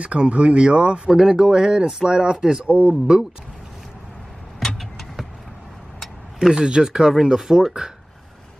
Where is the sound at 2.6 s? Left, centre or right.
Right.